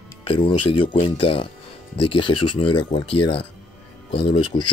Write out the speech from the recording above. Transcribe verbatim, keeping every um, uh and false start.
Pero uno se dio cuenta de que Jesús no era cualquiera cuando lo escuchó.